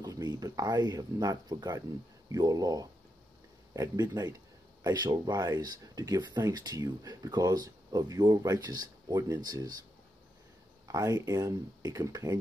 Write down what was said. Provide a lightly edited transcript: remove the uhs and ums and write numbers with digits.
Me, but I have not forgotten your law. At midnight I shall rise to give thanks to you because of your righteous ordinances. I am a companion.